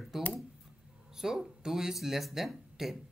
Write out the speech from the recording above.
2, so 2 is less than 10.